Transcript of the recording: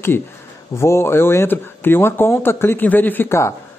Aqui. Eu entro, crio uma conta, clico em verificar.